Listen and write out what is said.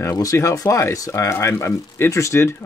We'll see how it flies. I'm interested.